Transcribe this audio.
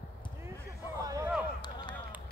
Isso,